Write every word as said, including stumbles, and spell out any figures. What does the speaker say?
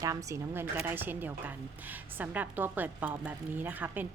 ดำสีน้ำเงินก็ได้เช่นเดียวกันสำหรับตัวเปิดปลอกแบบนี้นะคะเป็น